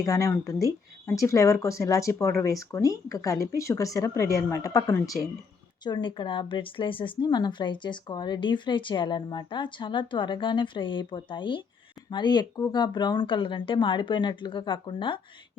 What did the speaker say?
గానే ఉంటుంది. మంచి ఫ్లేవర్ కోసం ఇలాచీ పౌడర్ వేసుకొని ఇంకా కలిపి sugar syrup ready అనమాట. పక్కన ఉంచేయండి. చూడండి, ఇక్కడ బ్రెడ్ స్లైసెస్ని మనం ఫ్రై చేసుకోవాలి. డీప్ ఫ్రై చేయాలన్నమాట. చాలా త్వరగానే ఫ్రై అయిపోతాయి. మరీ ఎక్కువగా బ్రౌన్ కలర్ అంటే మాడిపోయినట్లుగా కాకుండా.